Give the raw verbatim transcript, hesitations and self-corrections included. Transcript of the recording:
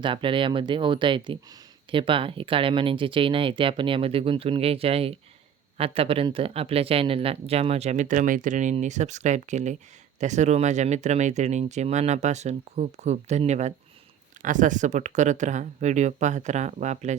आपल्याला यामध्ये ओवता येते. हे पहा, ही काळ्या मण्यांची चैन आहे, ते आपण यामध्ये गुंतवून घ्यायचे आहे. आत्तापर्यंत आपल्या चॅनलला ज्या माझ्या मित्रमैत्रिणींनी सबस्क्राईब केले त्या सर्व माझ्या मित्रमैत्रिणींचे मनापासून खूप खूप धन्यवाद. असाच सपोर्ट करत राहा, व्हिडिओ पाहत राहा व आपल्या.